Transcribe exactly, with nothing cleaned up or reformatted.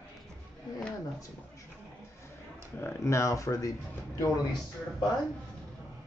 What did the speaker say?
Yeah, not so much. All right, now for the Totally Certified.